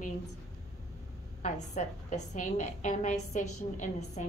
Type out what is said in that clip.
Means I set the same MA station in the same